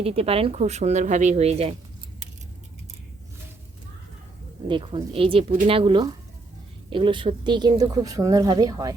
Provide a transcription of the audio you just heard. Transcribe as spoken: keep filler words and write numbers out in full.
দিতে পারেন, খুব সুন্দরভাবেই হয়ে যায়। দেখুন এই যে পুদিনাগুলো, এগুলো সত্যিই কিন্তু খুব সুন্দরভাবে হয়।